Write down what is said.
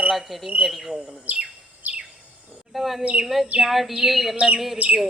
எல்லா செடியும் கிடைக்கும் உங்களுக்கு. கிட்ட வந்தீங்கன்னா ஜாடி எல்லாமே இருக்குங்க.